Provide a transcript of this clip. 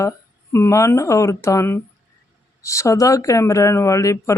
من اور تن سدا قائم رہن والے۔